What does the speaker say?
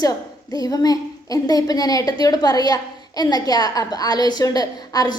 ദൈവമേ, എന്താ ഇപ്പം ഞാൻ ഏട്ടത്തിയോട് പറയുക എന്നൊക്കെ ആലോചിച്ചുകൊണ്ട് അർജുൻ.